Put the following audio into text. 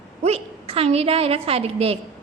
อุ๊ยข้างนี้ได้แล้วค่ะเด็กๆ